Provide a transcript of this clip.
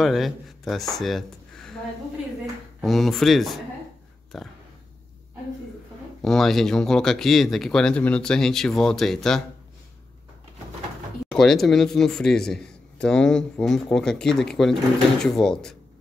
Né? Tá certo. Vai no freezer. Vamos no freezer? Uhum. Tá. Vai no freezer, por favor. Vamos lá, gente. Vamos colocar aqui. Daqui 40 minutos a gente volta aí, tá? 40 minutos no freezer. Então, vamos colocar aqui. Daqui 40 minutos a gente volta.